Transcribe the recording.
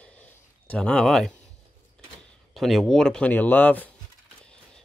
Don't know, eh? Plenty of water, plenty of love.